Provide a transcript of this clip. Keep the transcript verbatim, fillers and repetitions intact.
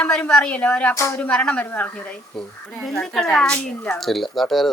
വരുമ്പോ അറിയില്ല, ഒരു അപ്പൊ ഒരു മരണം വരുമ്പോ അറിഞ്ഞൂടെ? ബന്ധുക്കൾ ആരും ഇല്ല. ഇല്ല, നാട്ടുകാർ.